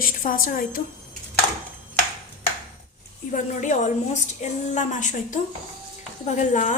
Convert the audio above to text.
ಎಷ್ಟು ಫಾಸ್ಟಾಗಿ ಆಯಿತು. ಇವಾಗ ನೋಡಿ, ಆಲ್ಮೋಸ್ಟ್ ಎಲ್ಲ ಮ್ಯಾಶ್ ಆಯಿತು. ಇವಾಗ.